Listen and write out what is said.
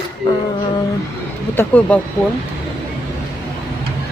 Вот такой балкон.